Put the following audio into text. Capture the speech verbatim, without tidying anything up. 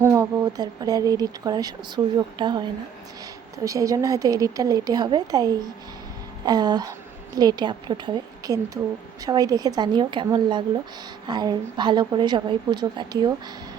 ঘুমাবো, তারপরে আর এডিট করার সুযোগটা হয় না। তো সেই জন্য হয়তো এডিটটা লেটে হবে, তাই লেটে আপলোড হবে। কিন্তু সবাই দেখে জানিও কেমন লাগলো, আর ভালো করে সবাই পুজো কাটিও।